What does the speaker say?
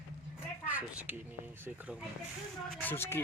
ซูซูกินี่ซื้อเครื่องซูซูกิ